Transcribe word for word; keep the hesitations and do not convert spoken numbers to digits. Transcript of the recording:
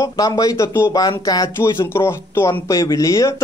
ដើម្បីទទួលបានការជួយសង្គ្រោះទាន់ពេលវេលា។